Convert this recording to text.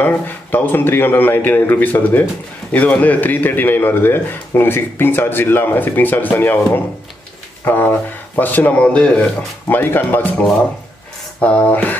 1399 rupees வருது. இது வந்து 339 வருது. உங்களுக்கு ஷிப்பிங் சார்ஜ் இல்லாமல், ஷிப்பிங் சார்ஜ் தனியாக வரும். ஃபஸ்ட்டு நம்ம வந்து மைக் அன்பாக்ஸ் பண்ணலாம்.